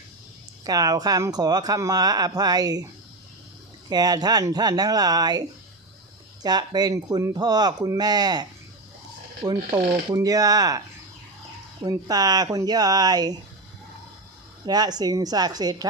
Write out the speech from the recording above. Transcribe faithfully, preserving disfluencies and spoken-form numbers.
กล่าวคำขอขมาอภัย แก่ท่านท่านทั้งหลาย จะเป็นคุณพ่อคุณแม่ คุณปู่คุณย่า คุณตาคุณยาย และสิ่งศักดิ์สิทธิ์